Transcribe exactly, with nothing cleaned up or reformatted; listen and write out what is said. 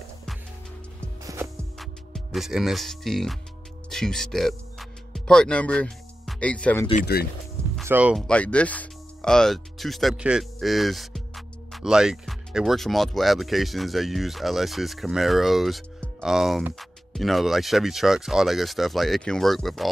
This M S T two-step, part number eight seven three three. So like this uh, two-step kit is like, it works for multiple applications that use L S's, Camaros, um, you know, like Chevy trucks, all that good stuff. Like it can work with all.